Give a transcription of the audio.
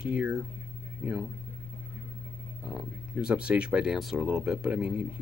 Here, you know, he was upstaged by Dantzler a little bit, but I mean,